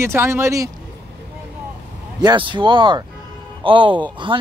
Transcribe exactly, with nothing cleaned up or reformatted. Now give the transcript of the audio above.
Italian lady? Yes, you are. Oh, honey.